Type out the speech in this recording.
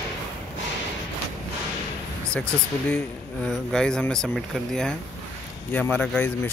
Successfully guys हमने submit कर दिया है। ये हमारा गाइस।